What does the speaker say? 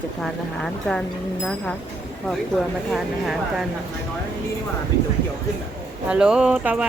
จะทานอาหารกันนะคะครอบครัวมาทานอาหารกัน น้อยนี่นี่หว่าเป็นเขียวๆขึ้นอ่ะ ฮัลโหลตะวัน.